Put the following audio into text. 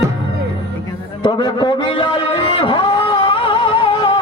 তবে কবিলাল।